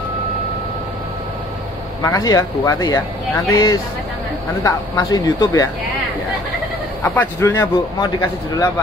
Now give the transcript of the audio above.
Makasih ya Bu Wati ya. Ya, nanti tak masukin YouTube ya. Ya. Ya. Apa judulnya, Bu? Mau dikasih judul apa?